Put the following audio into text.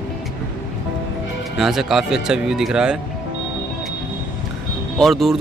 यहाँ से काफ़ी अच्छा व्यू दिख रहा है और दूर।